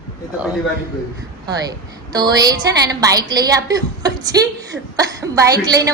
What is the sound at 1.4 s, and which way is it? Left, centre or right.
A woman's voice, centre.